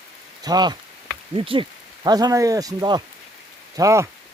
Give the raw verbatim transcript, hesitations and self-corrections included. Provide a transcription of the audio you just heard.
자, 일찍 하산하겠습니다. 자.